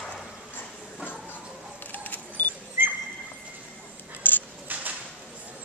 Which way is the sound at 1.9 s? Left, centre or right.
Left.